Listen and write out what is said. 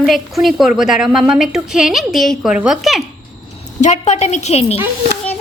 আমরা এক্ষুনি করবো, দাঁড়াও মাম্মা, আমি একটু খেয়ে নিই, দিয়েই করবো। ওকে, ঝটপট আমি খেয়ে নিই।